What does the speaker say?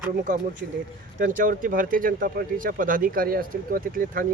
प्रमुख अमोल शिंदे आहेत, त्यांच्यावरती भारतीय जनता पार्टीच्या पदाधिकारी असतील किंवा तिथले स्थानिक.